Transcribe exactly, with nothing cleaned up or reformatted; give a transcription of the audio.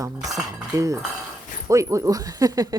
อมแสนดื้อ อุ้ยอุ้ยอุ้ย